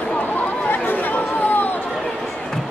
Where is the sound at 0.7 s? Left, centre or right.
Left.